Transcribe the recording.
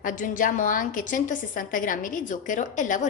Aggiungiamo anche 160 g di zucchero e lavoriamo.